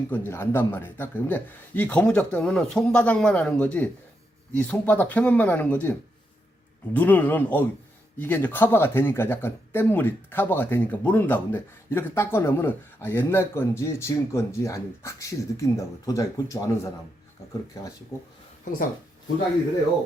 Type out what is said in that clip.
건지는 안단 말이에요. 딱 근데 이 거무적 때문에 손바닥만 하는 거지, 이 손바닥 표면만 하는 거지, 눈으로는 이게 이제 커버가 되니까 약간 뗏물이 커버가 되니까 모른다고. 근데 이렇게 닦아내면은 아, 옛날 건지 지금 건지 아니 확실히 느낀다고. 도자기 볼 줄 아는 사람. 그러니까 그렇게 하시고 항상 도자기 그래요.